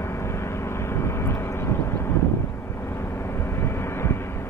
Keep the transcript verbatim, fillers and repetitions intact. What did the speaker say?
(no speech)